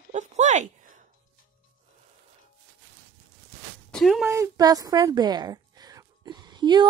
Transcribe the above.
Let's play. To my best friend Bear, you